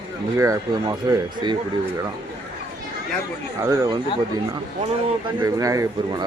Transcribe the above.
மிக அற்புதமாக செய்யக்கூடிய ஒரு இடம். அதில் வந்து பார்த்திங்கன்னா இந்த விநாயகர் பெருமான்.